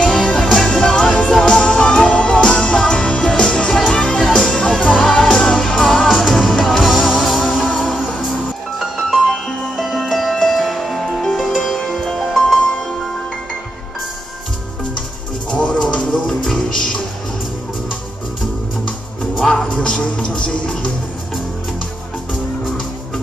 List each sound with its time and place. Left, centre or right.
0.0 s music: centre
6.0 s music: centre
9.3 s music: centre
9.8 s music: centre
16.3 s music: centre
19.4 s music: centre